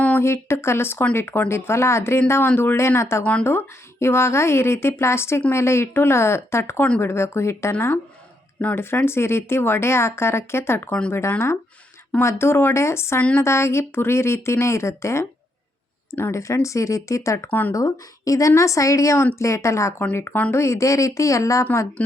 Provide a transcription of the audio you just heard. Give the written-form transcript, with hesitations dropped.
ಹಿಟ್ಟು ಕಲಸ್ಕೊಂಡು ಇಟ್ಕೊಂಡಿದ್ವಲ್ಲ, ಅದರಿಂದ ಒಂದು ಉಳ್ಳೆನ ತಗೊಂಡು ಇವಾಗ ಈ ರೀತಿ ಪ್ಲಾಸ್ಟಿಕ್ ಮೇಲೆ ಇಟ್ಟು ತಟ್ಕೊಂಡು ಬಿಡಬೇಕು ಹಿಟ್ಟನ್ನು. ನೋಡಿ ಫ್ರೆಂಡ್ಸ್, ಈ ರೀತಿ ವಡೆ ಆಕಾರಕ್ಕೆ ತಟ್ಕೊಂಡು ಬಿಡೋಣ. ಮದ್ದೂರು ವಡೆ ಸಣ್ಣದಾಗಿ ಪುರಿ ರೀತಿಯೇ ಇರುತ್ತೆ. ನೋಡಿ ಫ್ರೆಂಡ್ಸ್, ಈ ರೀತಿ ತಟ್ಕೊಂಡು ಇದನ್ನು ಸೈಡ್ಗೆ ಒಂದು ಪ್ಲೇಟಲ್ಲಿ ಹಾಕ್ಕೊಂಡು ಇಟ್ಕೊಂಡು ಇದೇ ರೀತಿ ಎಲ್ಲ.